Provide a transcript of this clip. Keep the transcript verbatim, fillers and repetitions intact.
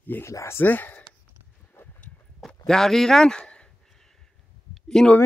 یک لحظه. دقیقا اینو.